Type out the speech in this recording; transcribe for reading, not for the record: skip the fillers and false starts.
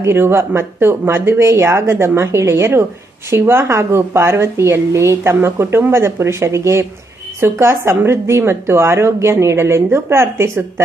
ಆಗಿರುವ ಮತ್ತು ಮದುವೆಯಾಗದ ಮಹಿಳೆಯರು ಶಿವ ಹಾಗೂ ಪಾರ್ವತಿಯಲ್ಲಿ ತಮ್ಮ ಕುಟುಂಬದ ಪುರುಷರಿಗೆ ಸುಖ, ಸಮೃದ್ಧಿ ಮತ್ತು ಆರೋಗ್ಯ ನೀಡಲೆಂದು ಪ್ರಾರ್ಥಿಸುತ್ತಾರೆ.